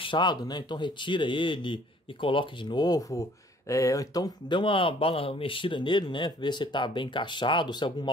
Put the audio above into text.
Né? Então retira ele e coloque de novo. Então dê uma bala mexida nele, né? Ver se está bem encaixado, se algum